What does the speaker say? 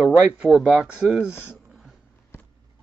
The right four boxes.